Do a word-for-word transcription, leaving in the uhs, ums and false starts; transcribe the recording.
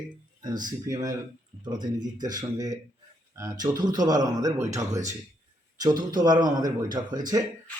সিপিএমের প্রতিনিধিত্বের সঙ্গে আহ, চতুর্থবারও আমাদের বৈঠক হয়েছে চতুর্থবারও আমাদের বৈঠক হয়েছে।